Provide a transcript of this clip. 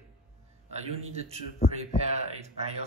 You need to prepare it by